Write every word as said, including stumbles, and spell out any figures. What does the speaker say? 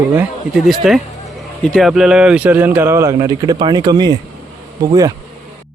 बघा, इथे दिसतंय, इथे आपल्याला विसर्जन करावं लागणार. इकडे पाणी कमी आहे, बघूया.